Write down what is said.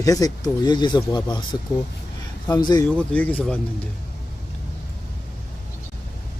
회색도 여기서 봤었고, 삼세 요것도 여기서 봤는데.